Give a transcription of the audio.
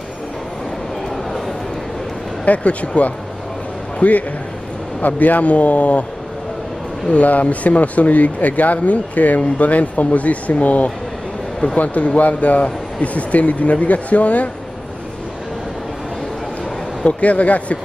Eccoci qua, qui abbiamo mi sembra sono i Garmin, che è un brand famosissimo per quanto riguarda i sistemi di navigazione. Ok ragazzi,